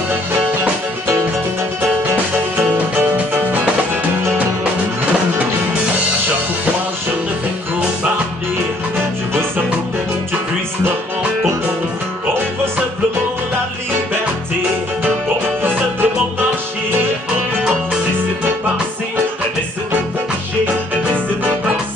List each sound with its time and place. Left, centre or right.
2.3 s music: right
15.6 s music: right